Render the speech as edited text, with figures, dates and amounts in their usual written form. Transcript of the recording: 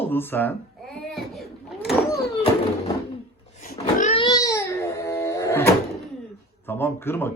Aldın sen? Tamam, kırma.